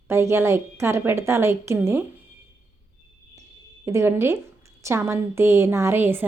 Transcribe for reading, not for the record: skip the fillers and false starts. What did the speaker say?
పైకి అలా కర్ర పెడితే అలా ఎక్కింది. ఇదిగోండి చామంతి నార వేసాను.